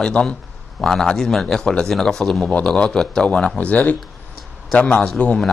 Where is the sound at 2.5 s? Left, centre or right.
Centre.